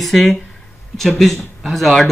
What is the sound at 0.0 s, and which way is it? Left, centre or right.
Speech, centre.